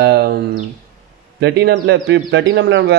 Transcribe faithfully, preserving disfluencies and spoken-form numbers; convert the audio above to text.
Platinum பிளட்டினமில்.